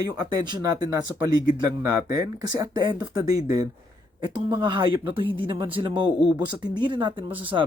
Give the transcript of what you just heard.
Yung attention natin nasa paligid lang natin kasi at the end of the day din, etong mga hayop na to, hindi naman sila mauubos at hindi rin natin masasabi.